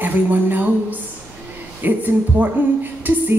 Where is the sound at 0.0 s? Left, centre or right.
Right.